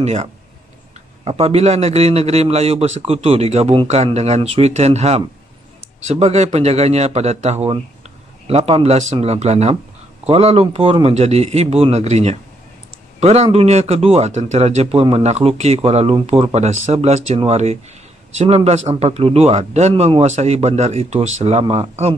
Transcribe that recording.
Apabila negeri-negeri Melayu bersekutu digabungkan dengan Swettenham sebagai penjaganya pada tahun 1896, Kuala Lumpur menjadi ibu negerinya. Perang Dunia Kedua, tentera Jepun menakluki Kuala Lumpur pada 11 Januari 1942 dan menguasai bandar itu selama